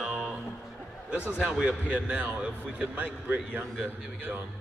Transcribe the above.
This is how we appear now. If we could make Brett younger, John.